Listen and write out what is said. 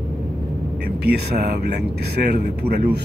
Empieza a blanquecer de pura luz.